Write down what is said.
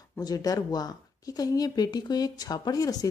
मुझे डर हुआ कि कहीं ये बेटी को एक झापड़ ही रसीद।